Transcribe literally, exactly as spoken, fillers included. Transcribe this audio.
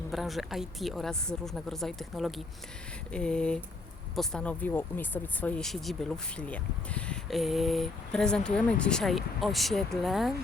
Branży I T oraz różnego rodzaju technologii postanowiło umiejscowić swoje siedziby lub filie. Prezentujemy dzisiaj osiedle.